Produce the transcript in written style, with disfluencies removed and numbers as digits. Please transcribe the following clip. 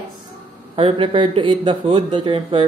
Are you prepared to eat the food that your employer